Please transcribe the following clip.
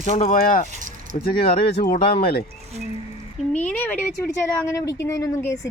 പിടിച്ചോണ്ട് പോയാ ഉച്ചയ്ക്ക് കറി വെച്ച് കൂട്ടാൻ മേലേ. ഈ മീനെ വെടിവെച്ച് പിടിച്ചാലോ അങ്ങനെ പിടിക്കുന്നതിനൊന്നും കേസില്ല.